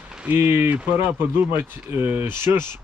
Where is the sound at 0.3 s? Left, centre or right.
Right.